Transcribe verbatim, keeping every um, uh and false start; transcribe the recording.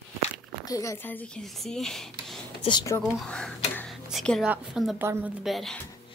Okay guys, as you can see, it's a struggle to get it out from the bottom of the bed.